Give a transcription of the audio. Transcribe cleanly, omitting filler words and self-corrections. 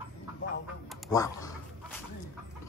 Wow.